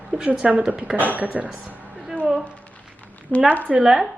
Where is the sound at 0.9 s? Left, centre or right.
Right.